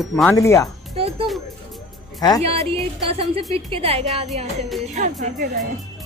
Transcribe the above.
मान लिया तो तुम है यार, ये कसम से पिट के जाएगा आज यहाँ से मेरे साथ से।